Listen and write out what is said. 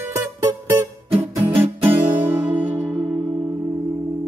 (no speech)